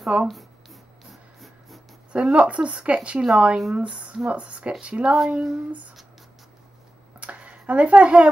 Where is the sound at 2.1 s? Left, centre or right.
Right.